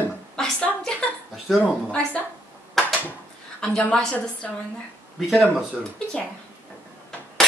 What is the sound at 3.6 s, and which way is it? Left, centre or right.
Speech, centre.